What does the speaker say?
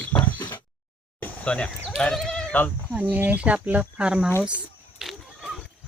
सोन्या, काय रे? चाल. आणि हे आपलं फार्म हाऊस.